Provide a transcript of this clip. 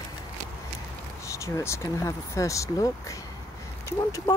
Stuart's going to have a first look. Do you want to